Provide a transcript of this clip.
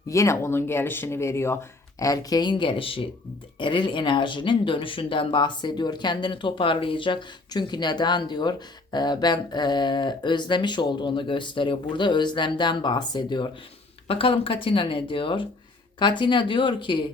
Yine onun gelişini veriyor. Erkeğin gelişi, eril enerjinin dönüşünden bahsediyor. Kendini toparlayacak. Çünkü neden diyor? Ben özlemiş olduğunu gösteriyor. Burada özlemden bahsediyor. Bakalım Katina ne diyor? Katina diyor ki